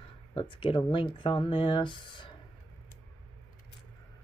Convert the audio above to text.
Let's get a length on this.